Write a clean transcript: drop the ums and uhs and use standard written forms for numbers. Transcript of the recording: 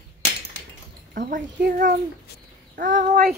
Oh, I hear them. Oh, I